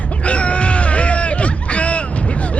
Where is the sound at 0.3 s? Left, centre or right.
Left.